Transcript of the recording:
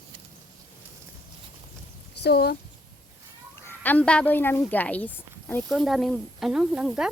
So, ang baboy namin guys, ay ko, ang daming, ano, langgam.